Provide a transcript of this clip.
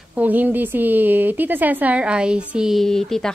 Kung hindi si Tita Cesar ay si Tita.